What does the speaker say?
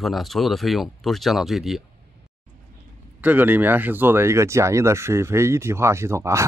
说呢，所有的费用都是降到最低。这个里面是做的一个简易的水肥一体化系统啊。